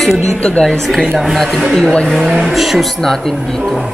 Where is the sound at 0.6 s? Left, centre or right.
Centre.